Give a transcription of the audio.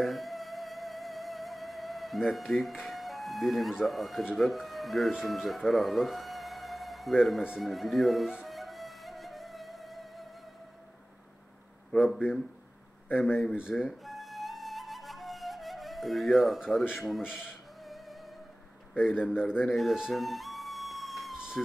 Netlik, dilimize akıcılık, göğsümüze ferahlık vermesini diliyoruz. Rabbim emeğimizi riya karışmamış eylemlerden eylesin. Siz